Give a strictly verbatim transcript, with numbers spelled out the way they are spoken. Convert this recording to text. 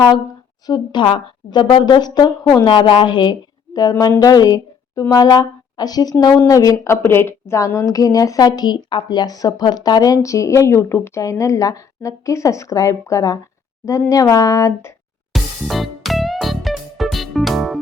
भागसुद्धा जबरदस्त होणार आहे. तर मंडळी, तुम्हाला अशीच नवनवीन अपडेट जाणून घेण्यासाठी आपल्या सफर ताऱ्यांची या यूट्यूब चॅनलला नक्की सबस्क्राईब करा. धन्यवाद.